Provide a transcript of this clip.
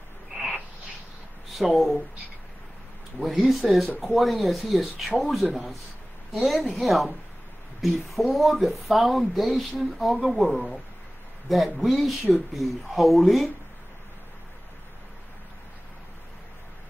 So when he says, according as he has chosen us in him before the foundation of the world, that we should be holy.